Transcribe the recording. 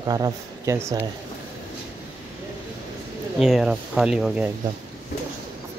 का रफ कैसा है। ये रफ खाली हो गया एकदम।